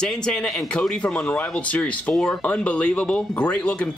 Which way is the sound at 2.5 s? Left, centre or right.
Centre.